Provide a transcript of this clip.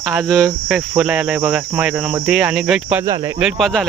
आज रायफल आलाय बघा मैदानामध्ये आणि गटपास झालाय, गटपास झालाय.